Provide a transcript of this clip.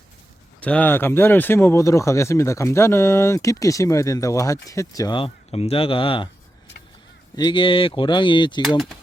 자, 감자를 심어 보도록 하겠습니다. 감자는 깊게 심어야 된다고 했죠. 감자가 이게 고랑이 지금.